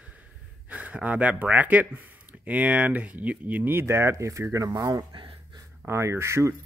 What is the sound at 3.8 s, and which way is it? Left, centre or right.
Speech, right.